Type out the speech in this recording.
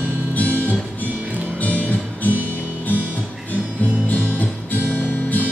(no speech)